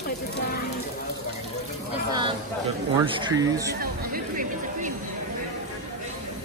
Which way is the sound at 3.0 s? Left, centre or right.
Centre.